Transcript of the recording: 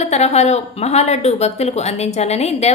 తరహాలో మహాలడ్డు భక్తులకు అందించాలని.